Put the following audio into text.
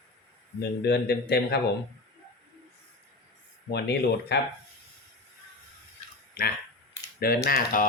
1 เดือนเต็มๆครับผม งวดนี้หลุดครับ นะ เดินหน้าต่อ